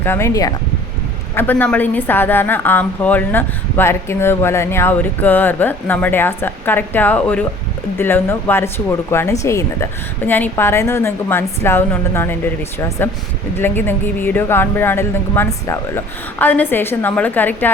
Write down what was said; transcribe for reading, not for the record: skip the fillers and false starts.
വേണ്ടിയാണ്. അപ്പം നമ്മളിനി സാധാരണ ആം ഹോളിന് വരയ്ക്കുന്നത് പോലെ തന്നെ ആ ഒരു കേർവ് നമ്മുടെ ആ കറക്റ്റ് ആ ഒരു ഇതിലൊന്ന് വരച്ചു കൊടുക്കുകയാണ് ചെയ്യുന്നത്. അപ്പോൾ ഞാൻ ഈ പറയുന്നത് നിങ്ങൾക്ക് മനസ്സിലാവുന്നുണ്ടെന്നാണ് എന്റെ ഒരു വിശ്വാസം. ഇല്ലെങ്കിൽ നിങ്ങൾക്ക് ഈ വീഡിയോ കാണുമ്പോഴാണെങ്കിലും നിങ്ങൾക്ക് മനസ്സിലാവുമല്ലോ. അതിനുശേഷം നമ്മൾ കറക്റ്റ്.